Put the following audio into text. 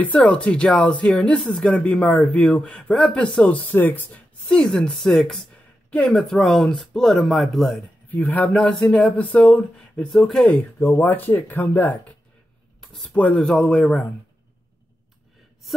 Sir LT Giles here, and this is going to be my review for episode 6, season 6, Game of Thrones, Blood of My Blood. If you have not seen the episode, it's okay. Go watch it, come back. Spoilers all the way around.